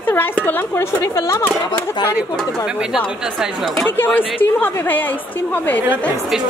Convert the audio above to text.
Rice করলাম, করে সরিয়ে ফেললাম, আবার এটার মধ্যে কারি করতে পারবো। এটা দুইটা সাইজ হয়। এটা কি আবার স্টিম হবে ভাইয়া? স্টিম হবে এটাতে?